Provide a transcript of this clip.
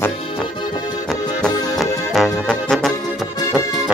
(no speech)